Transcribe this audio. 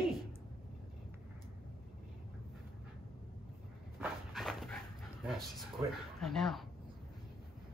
Man, she's quick. I know.